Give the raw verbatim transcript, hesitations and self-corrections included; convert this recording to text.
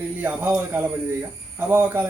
ಇಲ್ಲಿ ಅಭಾವದ ಕಾಲ ಬಂದಿದೆ ಈಗ. ಅಭಾವ ಕಾಲ.